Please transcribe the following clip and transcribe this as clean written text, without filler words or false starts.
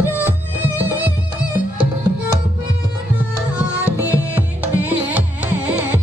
(no speech)